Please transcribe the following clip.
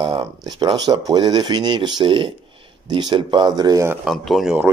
esperanza puede definirse, dice el padre Antonio.